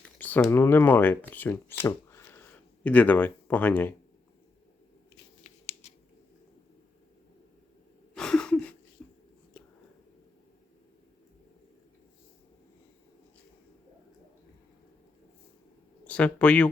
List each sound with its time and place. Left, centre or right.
0.0 s speech: centre
5.1 s scissors: left
8.1 s a sound: centre
9.0 s whispering: centre
16.0 s speech: centre